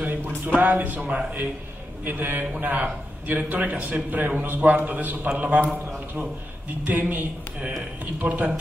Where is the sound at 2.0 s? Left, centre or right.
Right.